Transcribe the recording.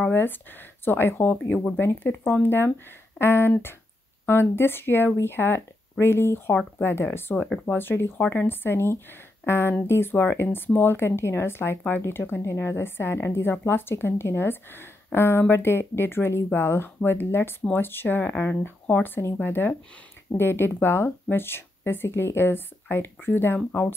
Harvest. So I hope you would benefit from them. And this year we had really hot weather, so it was really hot and sunny, and these were in small containers, like 5-liter containers, as I said, and these are plastic containers, but they did really well with less moisture and hot sunny weather. They did well, which basically is I grew them out.